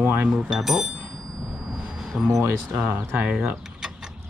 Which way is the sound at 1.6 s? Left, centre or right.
Centre.